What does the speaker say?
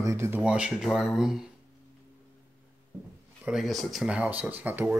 They did the washer dryer room, but I guess it's in the house, so it's not the worst.